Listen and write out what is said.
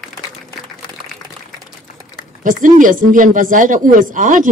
Was sind wir? Sind wir ein Vasall der USA, die